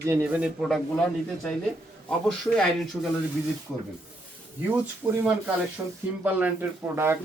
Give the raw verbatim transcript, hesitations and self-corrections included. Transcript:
দিয়ে নেবেন। এই প্রোডাক্টগুলো নিতে চাইলে অবশ্যই আইরিন শু গ্যালারি ভিজিট করবেন। হিউজ পরিমাণ কালেকশন, টিম্বারল্যান্ডের প্রোডাক্ট।